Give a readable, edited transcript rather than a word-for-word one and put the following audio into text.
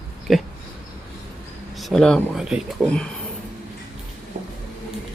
Okey. Assalamualaikum.